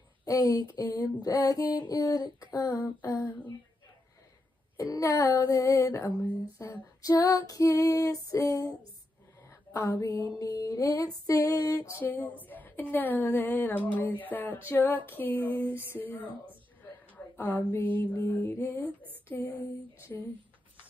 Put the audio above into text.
Aching, begging you to come out. And now that I'm without your kisses, I'll be needing stitches. And now that I'm without your kisses, I'll be needing stitches.